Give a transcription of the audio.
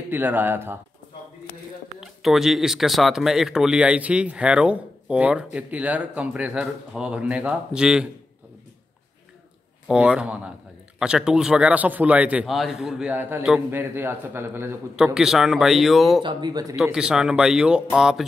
Tiller आया था। तो जी इसके साथ में एक ट्रॉली आई थी, हैरो और एक टिलर, कंप्रेसर हवा भरने का जी, और सामान आया था जी। अच्छा, टूल्स वगैरह सब फुल आए थे? हाँ जी, टूल भी आया था, लेकिन मेरे तो याद से पहले पहले जो कुछ तो किसान भाइयों, आप।